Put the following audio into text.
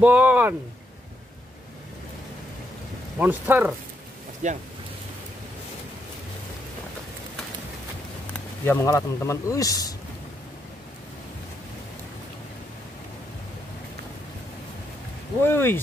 Bon. Monster. Mas Jang. Dia mengalah teman-teman. Us. Wih.